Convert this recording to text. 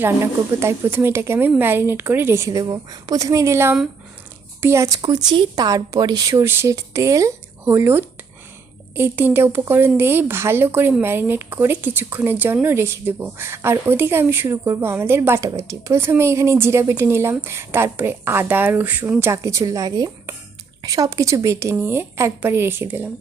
রান্না করব, তাই প্রথমে এটাকে আমি ম্যারিনেট করে রেখে দেবো। প্রথমে দিলাম পেঁয়াজ কুচি, তারপরে সর্ষের তেল, হলুদ, এই তিনটা উপকরণ দিয়েই ভালো করে ম্যারিনেট করে কিছুক্ষণের জন্য রেখে দেবো। আর ওদিকে আমি শুরু করব আমাদের বাটাবাটি। প্রথমে এখানে জিরা বেটে নিলাম, তারপরে আদা রসুন যা কিছু লাগে সব কিছু বেটে নিয়ে একবারে রেখে দিলাম।